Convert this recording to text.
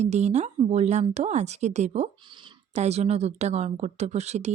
দিই না, বললাম তো আজকে দেবো, তাই জন্য দুধটা গরম করতে বসিয়ে।